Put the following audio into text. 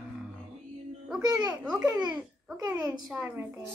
Look at it. Look at it. Look at the inside right there.